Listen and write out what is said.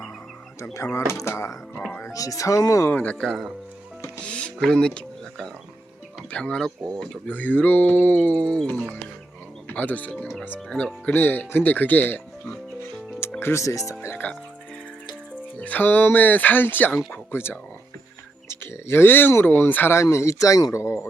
좀 평화롭다. 역시 섬은 약간 그런 느낌, 약간 평화롭고 좀 여유로움을 받을 수 있는 것 같습니다. 근데 그게 그럴 수 있어. 약간 섬에 살지 않고, 그죠? 이렇게 여행으로 온 사람의 입장으로.